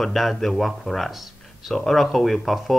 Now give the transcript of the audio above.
Does the work for us. So Oracle will perform.